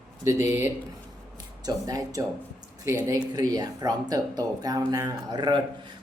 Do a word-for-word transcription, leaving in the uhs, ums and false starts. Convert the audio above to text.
The Death จบได้จบ เคลียร์ได้เคลียร์ พร้อมเติบโตก้าวหน้าเลิศ